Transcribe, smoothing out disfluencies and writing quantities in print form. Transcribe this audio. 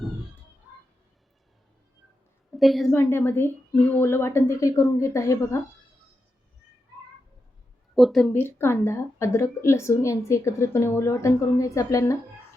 आता ह्याच भांड्यामध्ये मी ओलं वाटण देखील करून घेत आहे बघा. कोथिंबीर, कांदा, अद्रक, लसूण यांचे एकत्रितपणे ओलं वाटण करून घ्यायचं आपल्याला.